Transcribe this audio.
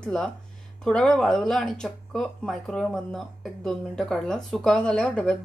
थोडा वेळ वाळवला आणि चक्क मायक्रोवेव्हमधनं 1-2 मिनटं काढला. सुका झाल्यावर डब्यात.